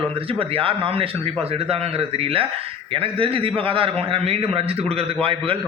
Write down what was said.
வந்துருச்சு. பட் யார் nomination free pass எடுத்தாங்கங்கிறது தெரியல. எனக்கு தெரிஞ்சு தீபகா தான் இருக்கும். ஏன்னா மீண்டும் ரஞ்சித் கொடுக்கறதுக்கு வாய்ப்புகள்.